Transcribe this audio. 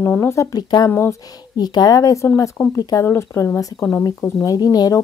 No nos aplicamos y cada vez son más complicados los problemas económicos, no hay dinero.